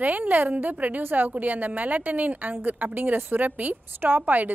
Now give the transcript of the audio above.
பிரெயின்ல இருந்து ப்ரொடியூஸ் ஆகக்கூடிய அந்த மெலட்டனின் அப்படிங்கிற சுரப்பி ஸ்டாப் ஆயிடுது.